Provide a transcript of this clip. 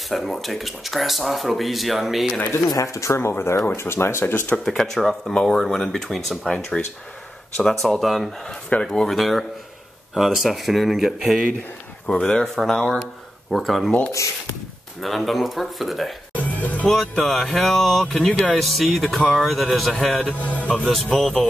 That won't take as much grass off, it'll be easy on me, and I didn't have to trim over there, which was nice. I just took the catcher off the mower and went in between some pine trees. So that's all done. I've got to go over there this afternoon and get paid. Go over there for an hour, work on mulch, and then I'm done with work for the day. What the hell? Can you guys see the car that is ahead of this Volvo?